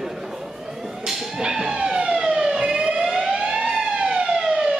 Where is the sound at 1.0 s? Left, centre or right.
Centre.